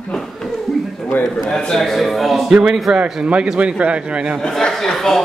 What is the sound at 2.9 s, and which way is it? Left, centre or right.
Speech, centre.